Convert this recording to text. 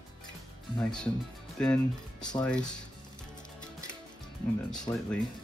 Nice and thin slice, and then slightly